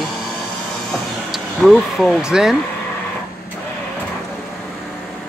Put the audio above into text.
Roof folds in.